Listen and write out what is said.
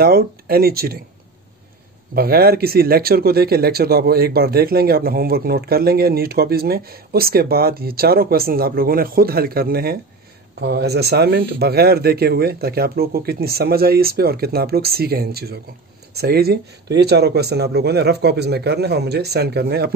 Without any cheating, बग़ैर किसी lecture को देखे। लेक्चर तो आप एक बार देख लेंगे, अपना होमवर्क नोट कर लेंगे नीट कॉपीज़ में। उसके बाद ये चारों क्वेश्चन आप लोगों ने खुद हल करने हैं एज असाइनमेंट, बग़ैर देखे हुए, ताकि आप लोगों को कितनी समझ आई इस पर और कितना आप लोग सीखे इन चीज़ों को। सही है जी। तो ये चारों क्वेश्चन आप लोगों ने रफ कॉपीज़ में करने हैं और मुझे सेंड करने हैं।